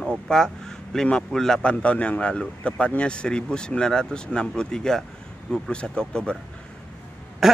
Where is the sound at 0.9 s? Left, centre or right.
Centre.